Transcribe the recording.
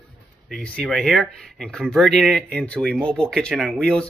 that you see right here and converting it into a mobile kitchen on wheels.